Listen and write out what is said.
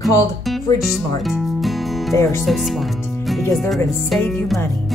Called FridgeSmart. They are so smart because they're going to save you money.